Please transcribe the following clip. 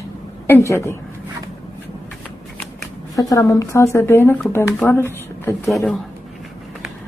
الجدي. فترة ممتازة بينك وبين برج الدلو.